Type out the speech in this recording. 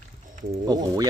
โห โอ้โห